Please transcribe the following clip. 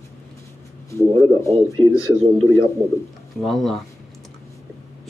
Bu arada 6-7 sezondur yapmadım. Valla.